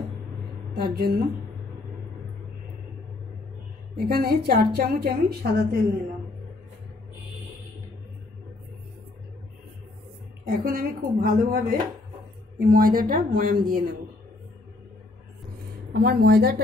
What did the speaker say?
তার জন্য এখানে 4 চামচ আমি সাদা তেল নিলাম। এখন আমি খুব ভালোভাবে এই ময়দাটা ময়াম দিয়ে নেব। আমার ময়দাটা।